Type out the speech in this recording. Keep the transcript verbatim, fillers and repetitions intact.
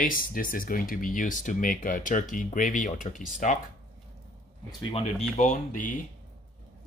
This is going to be used to make a turkey gravy or turkey stock. Next, we want to debone the